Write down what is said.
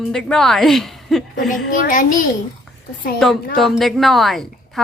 เด็กน้อย ก็ได้กินอันนี้ก็ใส่ ต้มเด็กน้อย